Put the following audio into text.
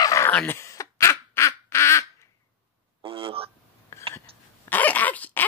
Down!